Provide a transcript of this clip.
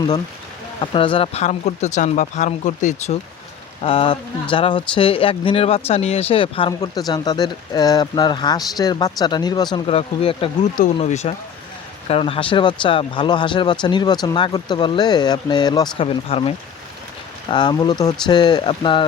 আপনারা যারা ফার্ম করতে চান বা ফার্ম করতে ইচ্ছুক, যারা হচ্ছে একদিনের বাচ্চা নিয়ে এসে ফার্ম করতে চান, তাদের আপনার হাঁসের বাচ্চাটা নির্বাচন করা খুবই একটা গুরুত্বপূর্ণ বিষয়। কারণ হাঁসের বাচ্চা, ভালো হাঁসের বাচ্চা নির্বাচন না করতে পারলে আপনি লস খাবেন ফার্মে। মূলত হচ্ছে আপনার।